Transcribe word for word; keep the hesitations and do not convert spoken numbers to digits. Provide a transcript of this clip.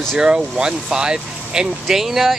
Zero one five, and Dana.